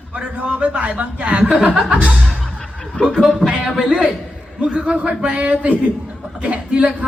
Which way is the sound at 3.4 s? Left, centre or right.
Right.